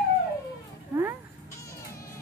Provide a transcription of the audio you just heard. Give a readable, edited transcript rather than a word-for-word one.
Ha?